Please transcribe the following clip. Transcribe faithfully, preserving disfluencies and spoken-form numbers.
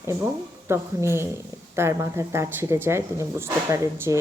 এবং তখনই তার মাথার তার ছিঁড়ে যায়। তিনি বুঝতে পারেন যে।